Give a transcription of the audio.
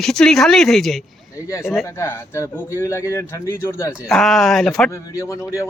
ખીચડી ખાલી થઈ જાય. થઈ જાય 100%. અત્યારે ભૂખ એવી લાગી છે અને ઠંડી જોરદાર છે. હા, એટલે ફટ તમે વિડીયોમાં.